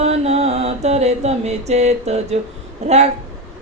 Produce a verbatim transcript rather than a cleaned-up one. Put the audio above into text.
ન તરે તમે ચેતજો. રાગ.